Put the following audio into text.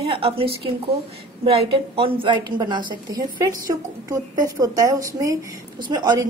अपनी स्किन को ब्राइटन और वाइटन बना सकते हैं। फ्रेंड्स, जो टूथपेस्ट होता है उसमें।